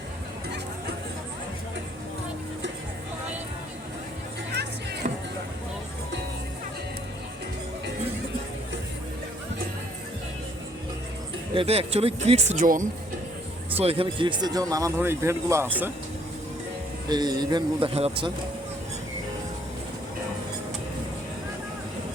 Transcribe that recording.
এটা actually kids zone. So এখানে কিডসের জন্য নানা ধরনের ইভেন্টগুলো আছে, এই ইভেন্টগুলো দেখা যাচ্ছে।